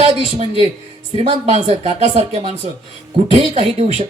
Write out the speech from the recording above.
कोट्याधीश म्हणजे श्रीमंत माणसं आहेत, काकासारखे माणसं कुठेही काही देऊ शकतात.